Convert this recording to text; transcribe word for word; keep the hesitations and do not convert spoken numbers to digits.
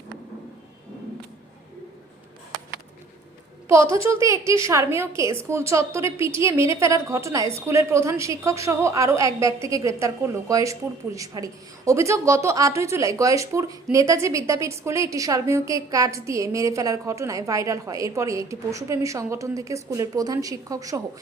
পথচলতি একটি সারমেয়কে স্কুল চত্বরে পিটিয়ে মেরে ফেলার ঘটনায় স্কুলের প্রধান শিক্ষক সহ আরও এক ব্যক্তিকে গ্রেপ্তার করল গয়েশপুর পুলিশ ফাঁড়ি। অভিযোগ, গত আটই জুলাই গয়েশপুর নেতাজি বিদ্যাপীঠ স্কুলে একটি সারমেয়কে কাঠ দিয়ে মেরে ফেলার ঘটনায় ভাইরাল হয়। এরপরই একটি পশুপ্রেমী সংগঠন থেকে স্কুলের প্রধান শিক্ষক সহ।